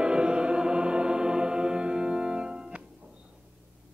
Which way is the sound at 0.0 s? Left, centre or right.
Centre.